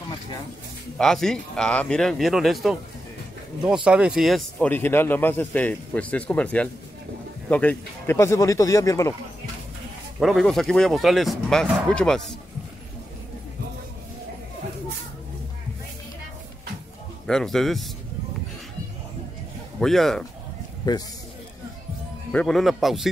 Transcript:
Comercial. Ah, sí. Ah, miren, bien honesto. No sabe si es original, nada más pues es comercial. Ok, que pase bonito día, mi hermano. Bueno, amigos, aquí voy a mostrarles más, mucho más. Vean ustedes. Voy a poner una pausita.